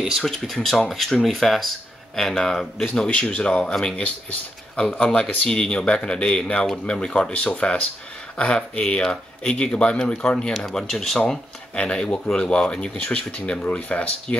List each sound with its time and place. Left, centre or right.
0.2 s speech: centre
2.9 s speech: centre
4.8 s speech: left
5.4 s speech: centre
10.5 s speech: centre
11.7 s speech: centre